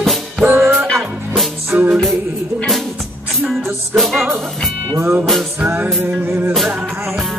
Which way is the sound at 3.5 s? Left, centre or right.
Centre.